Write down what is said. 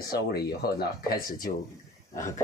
收了以后呢，开始就。